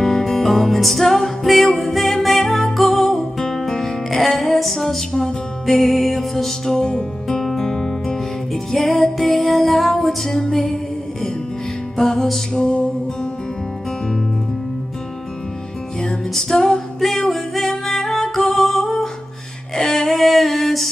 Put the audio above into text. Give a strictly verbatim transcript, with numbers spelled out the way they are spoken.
Og mens du bliver ved med at gå, er så småt ved at forstå. Et ja, det er lavet til mere end bare slå. Ja, mens du bliver ved med at gå, er.